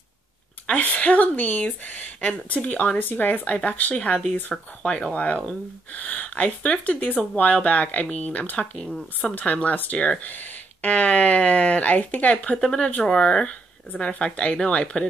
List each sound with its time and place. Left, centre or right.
0.7 s speech: left
10.2 s speech: left
12.5 s speech: centre